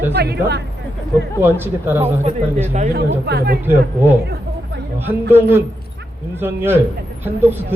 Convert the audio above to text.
않습니까? 법과 원칙에 따라서 하겠다는 것이 윤석열 정권의 모토였고 한동훈, 윤석열, 한덕수.